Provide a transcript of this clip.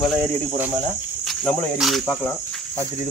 மேலே ஏறி எடுக்க போகிற மேலே நம்மளும் ஏறி பார்க்கலாம். பார்த்துட்டு இது.